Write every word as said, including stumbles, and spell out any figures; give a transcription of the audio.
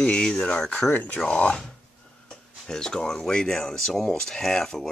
See that our current draw has gone way down. It's almost half of what